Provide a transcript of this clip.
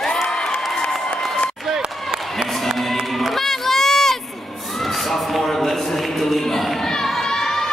Next on the uneven Come on, Liz! Sophomore Leslie DeLima.